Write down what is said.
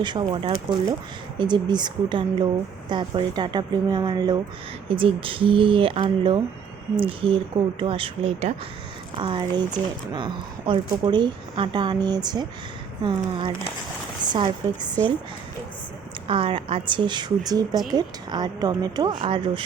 সব অর্ডার করলো। এই যে বিস্কুট আনলো, তারপরে টাটা প্রিমিয়াম আনলো, এই যে ঘি আনলো, ঘিয়ের কৌটো আসলে এটা। আর এই যে অল্প করেই আটা আনিয়েছে, আর সার্ফ এক্সেল, আর আছে সুজির প্যাকেট, আর টমেটো আর রসুন।